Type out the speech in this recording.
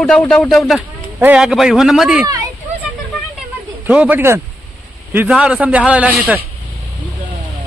उठा उठा उठा उठा. ए अगं बाई, हो ना मधी. ठेव पटकन. ही झाड समजा हलायला लागली तर.